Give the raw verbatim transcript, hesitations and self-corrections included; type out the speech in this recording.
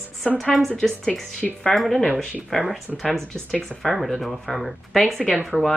Sometimes it just takes a sheep farmer to know a sheep farmer. Sometimes it just takes a farmer to know a farmer. Thanks again for watching.